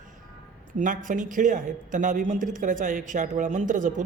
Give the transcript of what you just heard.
नागफणी खिळे आहेत, त्यांना अभिमंत्रित करायचा आहे 108 वेळा मंत्र जपून.